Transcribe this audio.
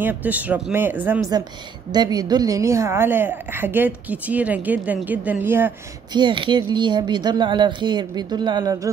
هي بتشرب ماء زمزم ده بيدل ليها على حاجات كتيرة جدا جدا ليها فيها خير ليها، بيدل على الخير، بيدل على الرزق.